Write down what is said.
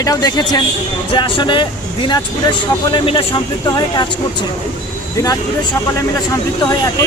এটাও দেখেছেন যে আসলে দিনাজপুরের সকলে মিলে সম্পৃক্ত হয়ে কাজ করছে, দিনাজপুরের সকলে মিলে সম্পৃক্ত হয়ে একই।